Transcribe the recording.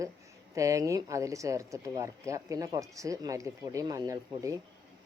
തേങ്ങയും അതിൽ ചേർത്തിട്ട് വറുക്കുക. പിന്നെ കുറച്ച് മല്ലിപ്പൊടി, മഞ്ഞൾപ്പൊടി.